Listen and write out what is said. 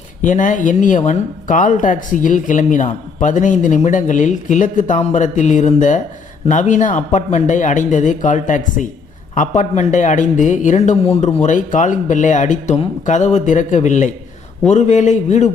என எண்ணியவன் கால் டாக்ஸியில் கிளம்பினான். 15 நிமிடங்களில் கிழக்கு தாம்பரத்தில் இருந்த நவீன அப்பார்ட்மெண்ட்டை அடைந்தது கால் டாக்ஸி. அப்பார்ட்மெண்ட்டை அடைந்து 2-3 முறை காலிங் பெல்லை அடித்தும் கதவு திறக்கவில்லை. ஒருவேளை வீடு